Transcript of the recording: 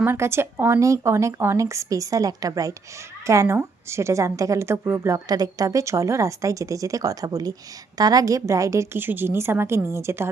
আমার কাছে অনেক অনেক অনেক স্পেশাল একটা ব্রাইড। কেন সেটা জানতে গেলে তো পুরো ব্লগটা দেখতে হবে। চলো রাস্তায় যেতে যেতে কথা বলি। তার আগে ব্রাইডের কিছু জিনিস আমাকে নিয়ে যেতে হবে।